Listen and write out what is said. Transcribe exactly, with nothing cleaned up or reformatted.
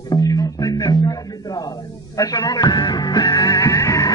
Se no stai fermo. Arbitrare. Adesso non.